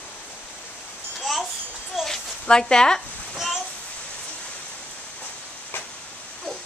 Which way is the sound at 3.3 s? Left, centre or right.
Centre.